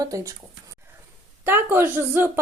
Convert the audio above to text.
Косметичку. Також з